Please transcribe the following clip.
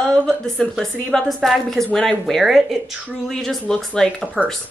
Love the simplicity about this bag because when I wear it, it truly just looks like a purse.